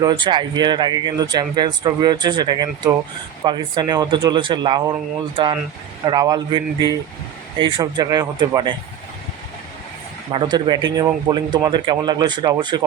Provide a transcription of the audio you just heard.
রয়েছে। আইপিএলের আগে কিন্তু চ্যাম্পিয়ন্স ট্রফি হচ্ছে, সেটা কিন্তু পাকিস্তানে হতে চলেছে। লাহোর, মুলতান, রাওয়ালপিন্ডি এইসব জায়গায় হতে পারে। ভারতের ব্যাটিং এবং বোলিং তোমাদের কেমন লাগলো সেটা অবশ্যই।